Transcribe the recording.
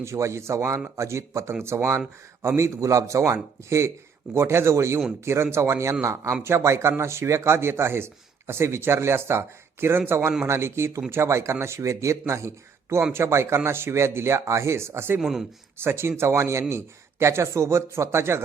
शिवाजी चव्हाण, अजित पतंग चव्हाण, अमित गुलाब चव्हाण हे गोठ्याजवळ येऊन किरण चव्हाण यांना आमच्या बायकांना शिव्या का देत आहेस असे विचारले असता किरण चव्हाण म्हणाले की तुमच्या बायकांना शिव्या देत नाही, तू आमच्या बायकांना शिव्या दिल्या आहेस असे म्हणून सचिन चव्हाण यांनी त्याच्यासोबत स्वतःच्या.